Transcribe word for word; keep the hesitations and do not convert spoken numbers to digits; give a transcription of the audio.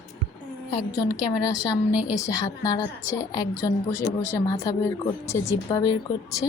একজন ক্যামেরার সামনে এসে হাত নাড়াচ্ছে, একজন বসে বসে মাথা বের করছে, জিহ্বা বের করছে।